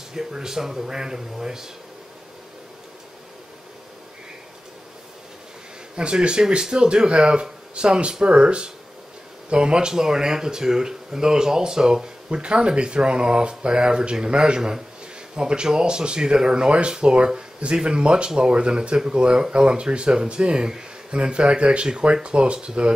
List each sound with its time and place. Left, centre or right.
0.1 s speech: centre
5.9 s speech: right
12.3 s speech: right